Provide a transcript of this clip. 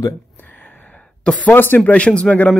है। तो first impressions में अगर हम